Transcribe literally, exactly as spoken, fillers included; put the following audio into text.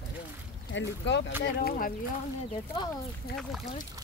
Helicópteros, aviones, de todo se hace con esto.